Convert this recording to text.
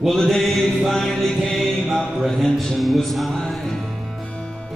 Well, the day finally came, apprehension was high.